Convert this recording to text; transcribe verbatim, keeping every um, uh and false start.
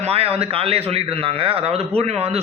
மாயா வந்து காலையிலே சொல்லிட்டு இருந்தாங்க. அதாவது பூர்ணிமா வந்து.